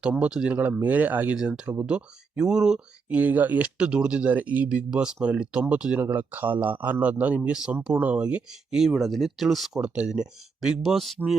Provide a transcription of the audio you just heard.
90 ದಿನಗಳ ಮೇಲೆ ಆಗಿದೆ ಅಂತ ಹೇಳ್ಬೋದು. ಇವರು ಈಗ ಎಷ್ಟು ದುಡ್ದಿದ್ದಾರೆ ಈ ಬಿಗ್ ಬಾಸ್ ಮನೆಯಲ್ಲಿ 90 ದಿನಗಳ ಕಾಲ ಅನ್ನೋದನ್ನ ನಿಮಗೆ ಸಂಪೂರ್ಣವಾಗಿ ಈ ವಿಡಿಯೋದಲ್ಲಿ ತಿಳಿಸ್ಕೊಡ್ತಾ ಇದ್ದೀನಿ. Big boss.